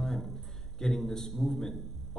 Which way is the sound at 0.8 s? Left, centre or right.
Centre.